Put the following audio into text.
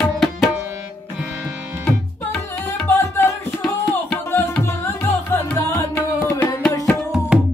بدل شو خو دستور د خندا نو ویل شو.